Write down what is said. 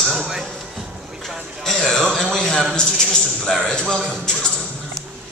Oh, and we have Mr. Tristan Claridge. Welcome, Tristan.